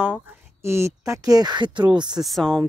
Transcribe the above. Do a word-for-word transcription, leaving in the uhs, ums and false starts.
I takie chytrusy są.